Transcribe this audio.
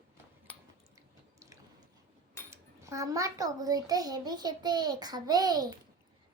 মামা, টক দইটা হেভি খেতে, খাবে?